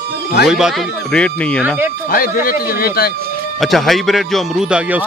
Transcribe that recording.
वही बात होगी, रेट नहीं है ना। रेट है। अच्छा, हाइब्रिड जो अमरूद आ गया।